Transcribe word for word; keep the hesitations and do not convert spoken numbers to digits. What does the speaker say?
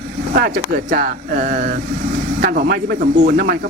ก็อาจจะเกิดจากเอ่อ การเผาไหม้ที่ไม่สมบูรณ์น้ำมันเข้า